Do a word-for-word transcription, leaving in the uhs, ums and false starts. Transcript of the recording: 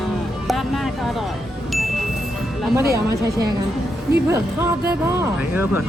ราดหน้าก็อร่อย เอามาเดี๋ยวเอามาแชร์ๆกัน มีเผือกทอดด้วยพ่อ ไหนเออเผือก